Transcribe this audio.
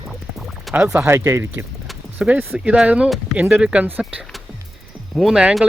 അത് സഹായിക്കാതിരിക്കരുത്. So guys, ഇതായിരുന്നു എന്റെ ഒരു കൺസെപ്റ്റ്. 3 ആംഗിൾ.